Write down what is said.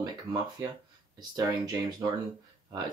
McMafia. It's starring James Norton.